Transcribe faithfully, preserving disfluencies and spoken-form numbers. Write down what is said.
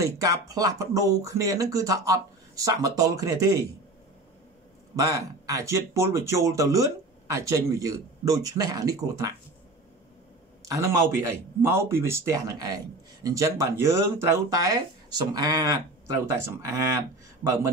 នៃការផ្លាស់ប្ដូរគ្នាហ្នឹង គឺថាអត់សមតុល្យគ្នាទេ។ បាទ អាជាតិពុលវាចូលទៅលឿន អាចចេញវាយឺត ដូច្នេះអានេះគ្រោះថ្នាក់។ អាហ្នឹងមកពីអី? មកពីវាស្ទះហ្នឹងឯង។ អញ្ចឹងបានយើងត្រូវតែសម្អាត ត្រូវតែសម្អាត បើមិន